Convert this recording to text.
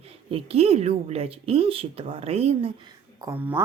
які люблять інші тварини, комахи.